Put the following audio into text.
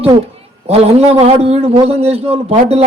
వాళ్ళ అన్న వాడు వీడు మోసం చేసిన వాళ్ళు పార్టీలో.